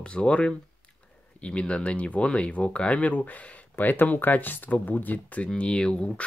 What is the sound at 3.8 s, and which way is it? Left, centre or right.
Speech, left.